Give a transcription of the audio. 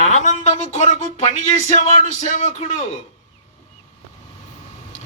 ఆనందము కొరకు పనిచేసేవాడు సేవకుడు.